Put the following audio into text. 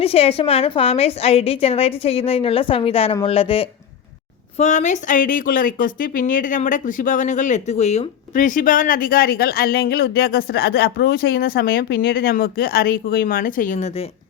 ശേഷമാണ് farmers ID generate ചെയ്യുന്നതിനുള്ള സംവിധാനമുള്ളത്. Farmers IDക്കുള്ള request പിന്നീട് നമ്മുടെ കൃഷിഭവനുകളിൽ എത്തുകയും കൃഷിഭവൻ അധികാരികൾ അല്ലെങ്കിൽ ഉദ്യോഗസ്ഥർ അത് അപ്രൂവ് ചെയ്യുന്ന സമയം പിന്നീട് നമുക്ക് അറിയിക്കുകയുമാണ് ചെയ്യുന്നത്.